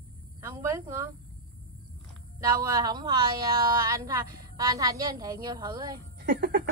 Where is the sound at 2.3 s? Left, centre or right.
Centre.